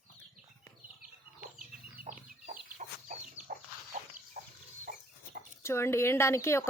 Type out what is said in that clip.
చూడండి, ఈనడానికి ఒక